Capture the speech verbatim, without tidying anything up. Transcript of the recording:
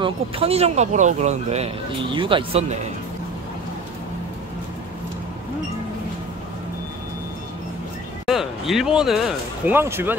꼭 편의점 가보라고 그러는데 이 이유가 있었네. 일본은 공항 주변에.